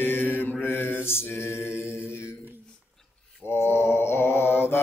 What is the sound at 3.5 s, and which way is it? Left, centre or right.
Mantra, left.